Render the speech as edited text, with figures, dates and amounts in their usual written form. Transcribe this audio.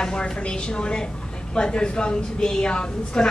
Have more information on it, but there's going to be, it's gonna